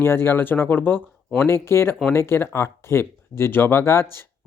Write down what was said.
নিয়ে আজকে আলোচনা করব। অনেকের অনেকের আক্ষেপ যে জবা গাছ।